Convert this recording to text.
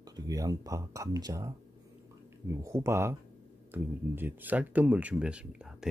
그리고 양파, 감자, 그리고 호박, 그리고 이제 쌀뜨물 준비했습니다.